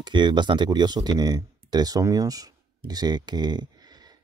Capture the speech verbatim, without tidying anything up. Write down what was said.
Que es bastante curioso, tiene tres ohmios. Dice que